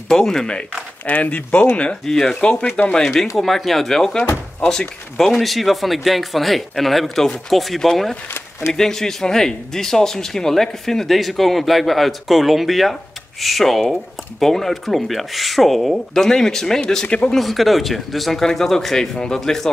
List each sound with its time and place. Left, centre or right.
0.1 s speech: centre
1.0 s speech: left
2.0 s speech: centre
17.4 s speech: centre